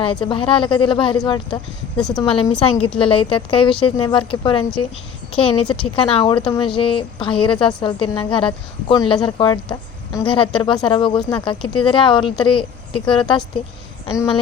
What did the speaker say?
खेळायचं. बाहेर आलं का तिला बाहेरच वाटतं, जसं तुम्हाला मी सांगितलेलं आहे, त्यात काही विषयच नाही. बारके पोरांची खेळण्याचं ठिकाण आवडतं म्हणजे बाहेरच असेल त्यांना, घरात कोंडल्यासारखं वाटतं. आणि घरात तर पसारा बघूच नका, किती जरी आवरलं तरी ती करत असते. आणि मला.